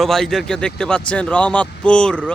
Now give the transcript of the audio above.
ভাইদেরকে দেখতে পাচ্ছেন রহমতপুর।